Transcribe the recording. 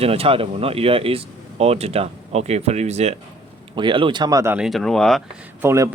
ကျွန်တော်ချတော့ပေါ့နော် erase all data. Okay, free reset. Okay အဲ့လိုချမှသာလျှင်ကျွန်တော်တို့ကဖုန်းလဲ။